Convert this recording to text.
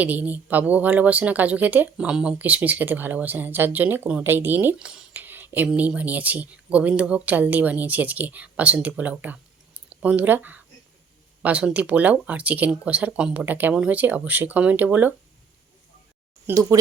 দিইনি। বাবুও ভালোবাসে না কাজু খেতে, মাম্মাম কিশমিশ খেতে ভালোবাসে না, যার জন্যে কোনোটাই দিইনি, এমনিই বানিয়েছি। গোবিন্দভোগ চাল দিয়ে বানিয়েছি আজকে বাসন্তী পোলাওটা। বন্ধুরা, বাসন্তী পোলাও আর চিকেন কষার কম্বোটা কেমন হয়েছে অবশ্যই কমেন্টে বলো। দুপুরে।